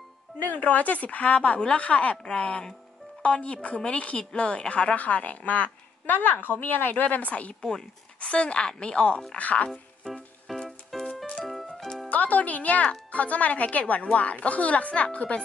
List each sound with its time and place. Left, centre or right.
0.4 s a woman's voice: left
4.9 s a woman's voice: left
9.4 s a woman's voice: left
10.5 s music: centre
12.1 s a woman's voice: left